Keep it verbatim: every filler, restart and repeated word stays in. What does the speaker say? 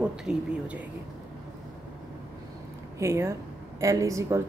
वो three B हो जाएगी। Here L is equal.